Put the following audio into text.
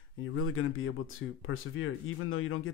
And you're really going to be able to persevere, even though you don't get